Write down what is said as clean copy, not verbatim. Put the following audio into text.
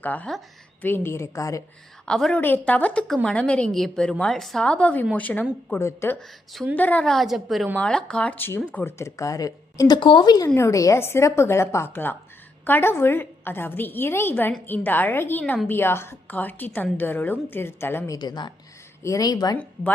வேண்டியிருக்காரு. அவருடைய தவத்துக்கு மனமிறங்கிய பெருமாள் சாப விமோசனம் கொடுத்து சுந்தரராஜ பெருமாளை காட்சியும் கொடுத்திருக்காரு. இந்த கோவிலினுடைய சிறப்புகளை பார்க்கலாம். கடவுள், அதாவது இறைவன் இந்த அழகி நம்பியாக காட்சி தந்தருளும் திருத்தலம் இதுதான். இறைவன்.